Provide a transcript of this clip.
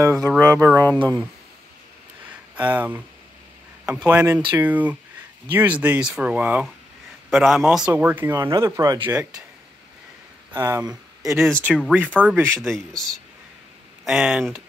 The rubber on them. I'm planning to use these for a while, but I'm also working on another project. It is to refurbish these. And